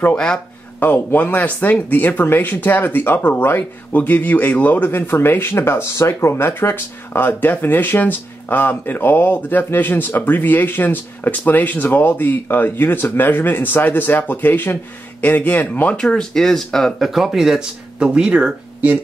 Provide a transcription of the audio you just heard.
Pro app. Oh, one last thing, the information tab at the upper right will give you a load of information about psychrometrics, definitions, and all the definitions, abbreviations, explanations of all the units of measurement inside this application. And again, Munters is a company that's the leader in